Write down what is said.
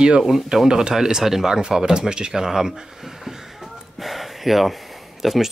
Hier und der untere Teil ist halt in Wagenfarbe, das möchte ich gerne haben. Ja, das möchte